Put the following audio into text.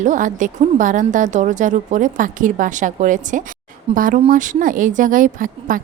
আর দেখুন বারান্দা দরজার উপরে পাখির বাসা করেছে। 12 মাস না এই জায়গায়।